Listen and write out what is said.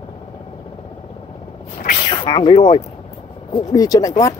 Hàng đấy rồi. Cụ đi chân lạnh toát.